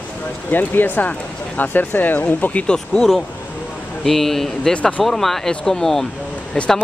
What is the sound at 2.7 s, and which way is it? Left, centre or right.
Speech, centre.